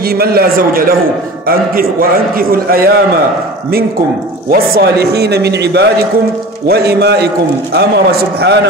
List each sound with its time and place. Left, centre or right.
0.1 s a man's voice: right
4.5 s a man's voice: right